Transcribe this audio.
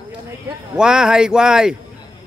Quá hay, quá hay.